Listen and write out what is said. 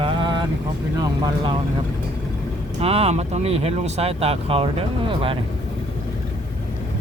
านของพี่น้องบ้านเรานะครับ มาตรงนี้เห็นลุงซ้ายตากเขาเด้อบ้านนี้